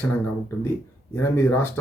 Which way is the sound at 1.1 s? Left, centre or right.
Centre.